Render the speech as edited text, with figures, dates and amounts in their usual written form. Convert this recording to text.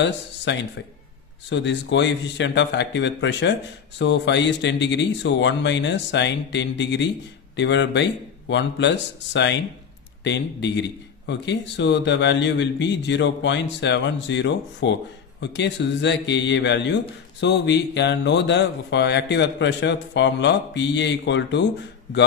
Plus sin phi. So this coefficient of active earth pressure. So phi is 10 degree. So 1 minus sin 10 degree divided by 1 plus sin 10 degree. Okay, so the value will be 0.704. Okay, so this is a Ka value. So we can know the active earth pressure formula, PA equal to